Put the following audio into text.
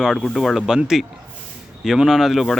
ఆడుకుంటూ వాళ్ళ బంతి యమునా నదిలో.